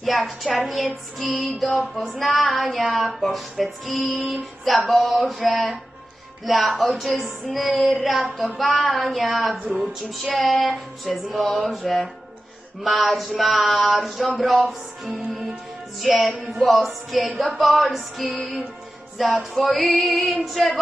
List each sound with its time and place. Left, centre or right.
0.0 s music: centre